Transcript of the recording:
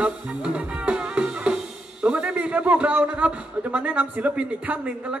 เราไม่ได้มีแค่พวกเรานะครับ เราจะมาแนะนำศิลปินอีกท่านหนึ่งกันแล้ว